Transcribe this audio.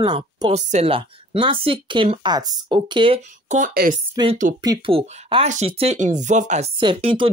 Am pot seller. Nancy came out, okay, come explain to people how she take involve herself into.